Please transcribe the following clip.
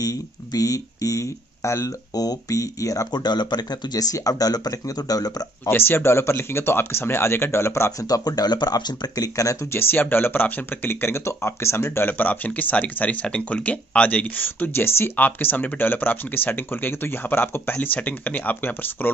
DEVELOPER, आपको developer लिखना है। तो जैसे आप डेवलपर लिखेंगे तो आपके सामने आ जाएगा डेवलपर ऑप्शन। तो आपको डेवलपर ऑप्शन पर क्लिक करना है। तो जैसे आप डेवलपर ऑप्शन पर क्लिक करेंगे तो आपके सामने डेवलपर ऑप्शन की सारी की सारी सेटिंग खुल के आ जाएगी। तो जैसे आपके सामने भी डेवलपर ऑप्शन की सेटिंग खुल के आएगी तो यहाँ पर आपको पहली सेटिंग करनी है, आपको यहाँ पर स्क्रॉल।